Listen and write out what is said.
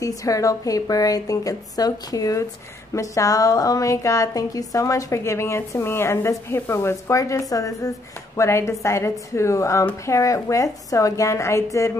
Sea turtle paper. I think it's so cute. Michelle, oh my god, thank you so much for giving it to me. And this paper was gorgeous, so this is what I decided to pair it with. So again, I did